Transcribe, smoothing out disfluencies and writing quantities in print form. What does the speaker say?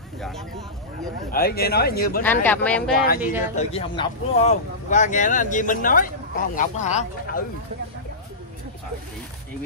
Dạ. Nghe nói như bữa anh cầm em cái đi ra. Từ chị Hồng Ngọc đúng không? Qua nghe nó anh Duy Minh nói. Có Hồng Ngọc đó hả? Ừ. Chị.